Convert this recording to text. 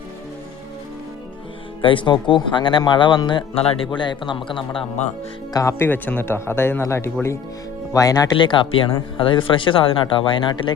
Guys നോക്കൂ, അങ്ങനെ മഴ വന്ന് നല്ല അടിപൊളിയായപ്പോൾ നമുക്ക് നമ്മുടെ അമ്മ കാപ്പി വെച്ചെന്ന് കേട്ടോ. അതായത് നല്ല അടിപൊളി വയനാട്ടിലെ കാപ്പിയാണ്. അതായത് ഫ്രഷ് സാധനം കേട്ടോ. വയനാട്ടിലെ.